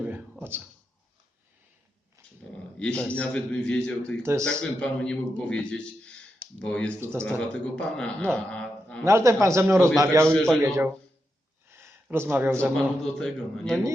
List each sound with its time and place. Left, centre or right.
2.7 s a man's voice: centre
4.2 s speech: right
4.4 s a man's voice: centre
9.0 s a man's voice: right
10.3 s a man's voice: centre
11.7 s a sound: right
12.1 s speech: right
12.7 s a man's voice: centre